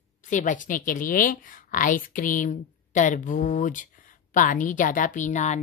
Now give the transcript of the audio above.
से बचने के लिए आइसक्रीम, तरबूज, पानी ज़्यादा पीना।